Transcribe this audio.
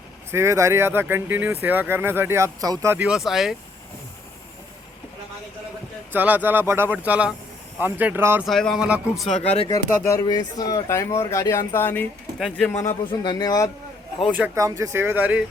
सेवेधारी आता कंटिन्यू सेवा करण्यासाठी आज चौथा दिवस आहे. चला चला, पटापट चला. आमचे ड्रायव्हर साहेब आम्हाला खूप सहकार्य करतात, दरवेळेस टाईमावर गाडी आणता आणि त्यांचे मनापासून धन्यवाद. पाहू शकता आमचे सेवेधारी.